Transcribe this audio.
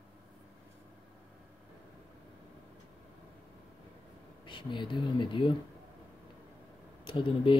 Pişmeye devam ediyor. Tadını